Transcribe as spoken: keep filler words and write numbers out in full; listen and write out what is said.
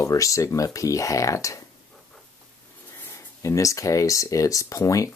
Over sigma p hat. In this case, it's zero point.